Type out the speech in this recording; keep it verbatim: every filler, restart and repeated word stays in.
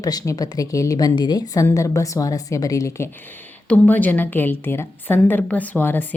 ಪ್ರಶ್ನೆ ಪತ್ರಿಕೆಯಲ್ಲಿ ಬಂದಿದೆ ಸಂದರ್ಭ ಸ್ವಾರಸ್ಯ ಬರೀಲಿಕ್ಕೆ. ತುಂಬ ಜನ ಕೇಳ್ತೀರಾ ಸಂದರ್ಭ ಸ್ವಾರಸ್ಯ.